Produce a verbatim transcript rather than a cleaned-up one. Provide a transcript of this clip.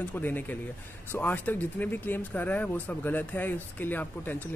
को देने के लिए। सो, आज तक जितने भी क्लेम्स कर रहा है वो सब गलत है, इसके लिए आपको टेंशन।